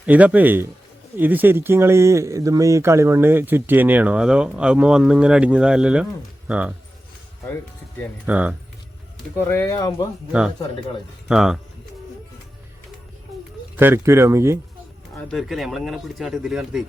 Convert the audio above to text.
ഇതപ്പേ ഇത് ശരിക്കും നിങ്ങൾ ഈ ഇതുമ്മ ഈ കളിമണ്ണ് ചുറ്റി തന്നെയാണോ അതോ അതുമ്മ വന്നിങ്ങനെ അടിഞ്ഞതല്ലല്ലോ? ആ. അത് ചുറ്റി തന്നെ. ആ. ഇത് കൊറേ ആവുമ്പോ ചുരണ്ടി കളയും. ആ, തെറിക്കൂലോ അമ്മക്ക്? ആ, തെറിക്കല്ലേ, നമ്മളിങ്ങനെ പിടിച്ചാട്ട് ഇതിൽ കണ്ട്.